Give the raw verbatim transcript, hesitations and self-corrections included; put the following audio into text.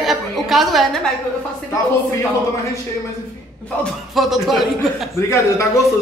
É, o caso é, né, Michael? Eu faço sempre Tá fofinho, faltou mais recheio, mas enfim. Faltou, faltou tua língua. Brincadeira, tá gostoso.